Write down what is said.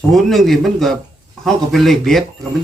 ศูนย์หนึ่งสิมันก็เฮาก็เป็นเลขเด็ดก็มัน